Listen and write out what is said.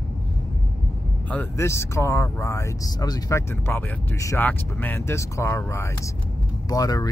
This car rides. I was expecting to probably have to do shocks, but man, this car rides buttery.